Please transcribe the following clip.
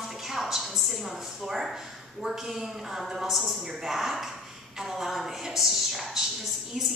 The couch and sitting on the floor, working the muscles in your back and allowing the hips to stretch. This easy.